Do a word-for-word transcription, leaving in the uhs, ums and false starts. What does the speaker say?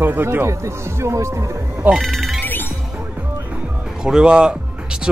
その時は。ぜひ試乗もしてみてください。あ、これは貴重。